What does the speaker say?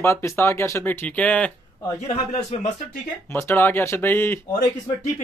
बाद पिस्ता आ गया अरशद भाई, ठीक है। ये रहा बिलाल इसमें मस्टर्ड, ठीक है। मस्टर्ड आ गया अरशद भाई। और एक इसमें टी।